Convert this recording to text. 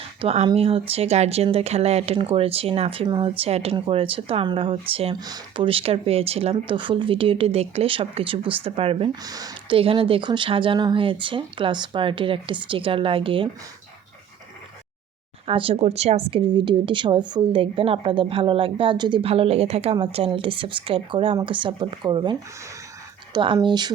তো আমি হচ্ছে গার্জিয়ানদের খেলায় অ্যাটেন্ড করেছি, নাফিমা হচ্ছে অ্যাটেন্ড করেছে। তো আমরা হচ্ছে পুরস্কার পেয়েছিলাম। তো ফুল ভিডিওটি দেখলে সব কিছু বুঝতে পারবেন। তো এখানে দেখুন সাজানো হয়েছে ক্লাস পার্টির একটা স্টিকার লাগিয়ে। আশা করছি আজকের ভিডিওটি সবাই ফুল দেখবেন, আপনাদের ভালো লাগবে। আর যদি ভালো লেগে থাকে আমার চ্যানেলটি সাবস্ক্রাইব করে আমাকে সাপোর্ট করবেন। তো আমি।